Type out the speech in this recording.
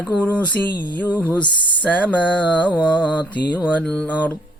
কুরসিয়্যুহুস সামাওয়াতি ওয়াল আরদ।